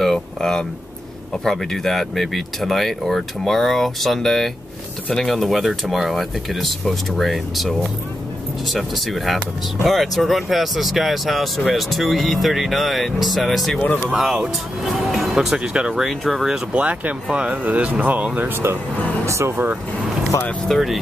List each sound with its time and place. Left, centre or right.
0.0 s a sound: centre
1.3 s speech: centre
16.7 s speech: right
19.2 s speech: right
20.6 s speech: centre